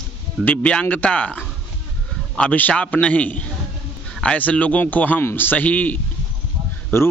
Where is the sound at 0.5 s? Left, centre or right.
Centre.